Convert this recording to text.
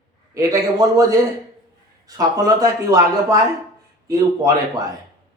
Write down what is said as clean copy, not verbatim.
এটাকে বলবো যে সফলতা কেউ আগে পায়, কেউ পরে পায়।